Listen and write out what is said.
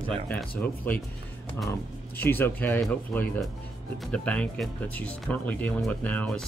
Like that. So hopefully she's okay. Hopefully the bank that she's currently dealing with now is